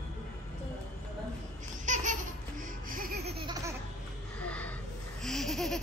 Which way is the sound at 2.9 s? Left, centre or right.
Right.